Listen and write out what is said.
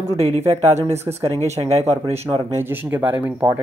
To daily fact. आज हम discuss करेंगे Shanghai corporation organisation के बारे में इंपॉर्टेंट।